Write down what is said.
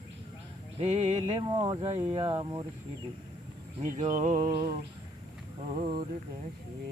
দিলে মজাইয়া মুর্শিদ নিজ দেশে।